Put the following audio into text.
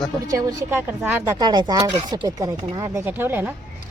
पुढच्या वर्षी काय करायचं, अर्धा काढायचा, अर्धा सफेद करायचा ना, अर्ध्याच्या ठेवल्या ना.